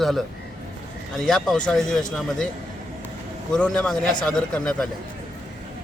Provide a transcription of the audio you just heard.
झालं आणि या पावसाळी अधिवेशनामध्ये पुरवण्या मागण्या सादर करण्यात आल्या.